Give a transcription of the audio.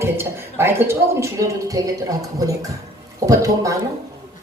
괜찮아. 마이크 조금 줄여줘도 되겠더라, 아까 보니까. 오빠 돈 많아?